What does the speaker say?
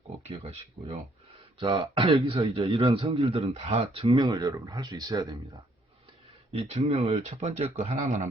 꼭 기억하시고요. 자, 여기서 이제 이런 성질들은 다 증명을 여러분 할 수 있어야 됩니다. 이 증명을 첫 번째 거 하나만.